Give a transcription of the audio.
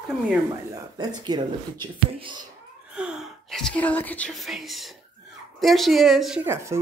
Come here, my love. Let's get a look at your face. Let's get a look at your face. There she is. She got food.